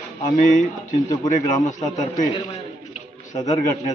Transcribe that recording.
आम्ही चिंचपुरी ग्रामस्थातर्फे सदर घटनेचा.